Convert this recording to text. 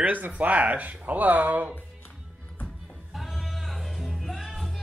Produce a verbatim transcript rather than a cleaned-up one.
Here is the flash. Hello.